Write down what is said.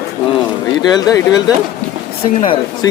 ఇటు వెళ్తే సింగ్నగర్.